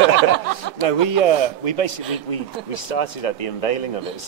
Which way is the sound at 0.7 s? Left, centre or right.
Left.